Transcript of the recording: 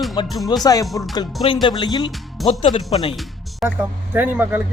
மற்றும் விவசாய பொருட்கள் குறைந்த விலையில் மொத்த விற்பனை. வணக்கம். தேனி மக்களுக்கு.